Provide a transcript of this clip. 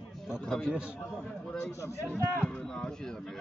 Paka, wiesz?